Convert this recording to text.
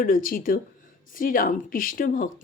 রচিত শ্রীরামকৃষ্ণ ভক্ত।